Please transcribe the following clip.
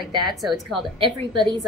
Like that. So it's called Everybody's